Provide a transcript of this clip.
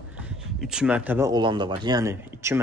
3 mərtəbə olan da var. Yəni 2